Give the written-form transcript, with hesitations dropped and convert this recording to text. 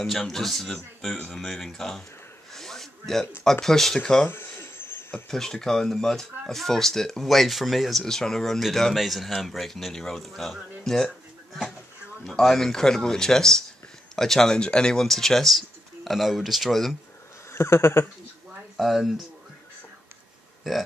Jumped into the boot of a moving car. Yeah, I pushed a car. I pushed a car in the mud. I forced it away from me as it was trying to run me down. Did an amazing handbrake and nearly rolled the car. Yeah. I'm incredible at chess. I challenge anyone to chess, and I will destroy them. And yeah.